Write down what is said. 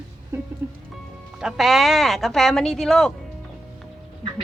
กาแฟ กาแฟมานี่ที่ลูก